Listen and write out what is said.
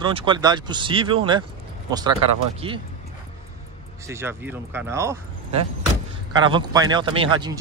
De qualidade possível, né? Vou mostrar a caravana aqui, que vocês já viram no canal, né? Caravana com painel também, radinho.